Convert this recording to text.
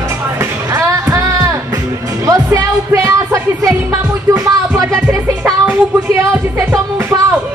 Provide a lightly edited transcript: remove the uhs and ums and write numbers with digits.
Você é o PA, só que você rima muito mal. Pode acrescentar um, porque hoje você toma um pau.